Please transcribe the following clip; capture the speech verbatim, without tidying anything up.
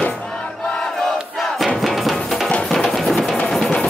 (no speech)